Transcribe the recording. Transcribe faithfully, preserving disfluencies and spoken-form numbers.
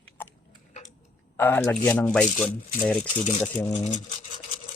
Ah, lagyan ng Baygon. Direct seeding kasi yung.